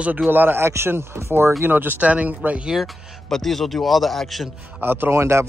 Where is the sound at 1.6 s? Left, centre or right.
Right.